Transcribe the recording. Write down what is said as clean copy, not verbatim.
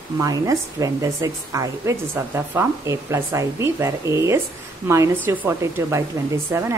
Minus 26i, which is of the form a plus ib, where a is minus 242 by 27.